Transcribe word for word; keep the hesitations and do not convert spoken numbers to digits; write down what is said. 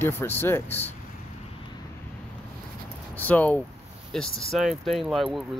Different sex. So it's the same thing like with